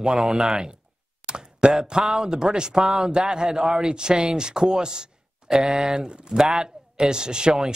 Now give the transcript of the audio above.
109. The pound, the British pound, that had already changed course, and that is showing.